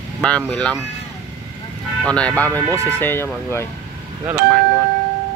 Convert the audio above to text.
315. Con này 31cc nha mọi người, rất là mạnh luôn.